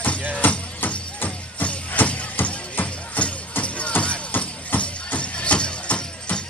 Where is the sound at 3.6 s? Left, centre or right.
Left.